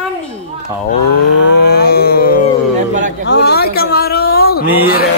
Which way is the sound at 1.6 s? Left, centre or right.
Left.